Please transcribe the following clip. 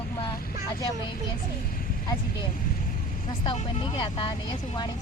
આજે આપણે આવી ગયા છીએ આજી ડેમ. રસ્તા ઉપર નીકળ્યા હતા અને યસુ વાણી.